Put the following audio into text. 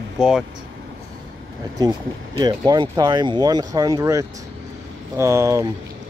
Bought, I think, yeah, one time 100.